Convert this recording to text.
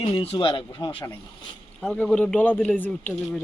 3 দিন চুবাই রাখবো, সমস্যা নেই। হালকা করে ডলা দিলেই যে উঠতে যাবে।